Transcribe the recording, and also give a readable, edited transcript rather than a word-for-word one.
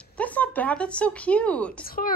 That's not bad. That's so cute. It's horrible.